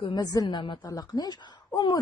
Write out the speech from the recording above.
مازلنا ما طلقناش. أمور.